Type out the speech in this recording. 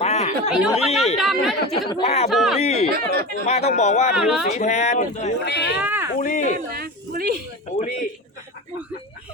ป้า ไอ้นุก็ดำดำนะสีชมพู ป้าบูลลี่ป้าต้องบอกว่าผิวสีแทน บูลลี่ นะบุรี บูลลี่